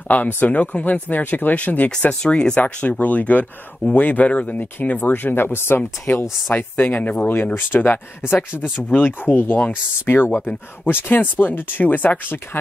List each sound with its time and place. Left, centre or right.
0.4 s speech: left
2.6 s speech: left